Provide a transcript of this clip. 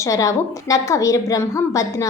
Rao, Nakka Veerabrahmam, Battina.